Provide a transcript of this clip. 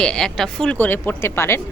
একটা ফুল করে পড়তে পারেন।